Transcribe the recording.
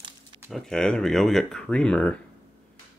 Okay, there we go. We got creamer.